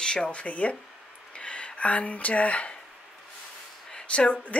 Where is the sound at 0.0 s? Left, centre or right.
Centre.